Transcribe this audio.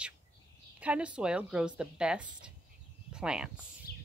Kind of soil grows the best plants.